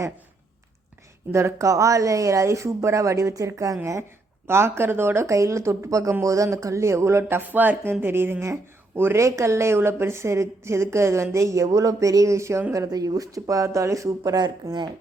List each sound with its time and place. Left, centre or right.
1.3 s a woman's voice: right
4.4 s a woman's voice: right
12.7 s a woman's voice: right
14.3 s speech: right